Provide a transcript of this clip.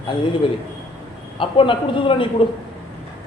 அந்த நீதிபதி. அப்போ நான் கொடுத்ததுல நீ கொடு.